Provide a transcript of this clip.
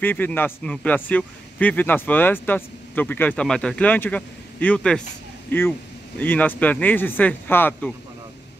Vive no Brasil, vive nas florestas tropicais da Mata Atlântica e nas planícies Cerrado.